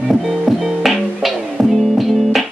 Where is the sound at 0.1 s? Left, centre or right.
Centre.